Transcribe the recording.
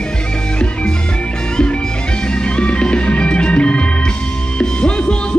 เคยโสด